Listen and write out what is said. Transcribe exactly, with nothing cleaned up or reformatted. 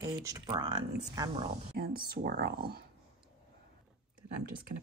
Aged Bronze, Emerald, and Swirl. That I'm just gonna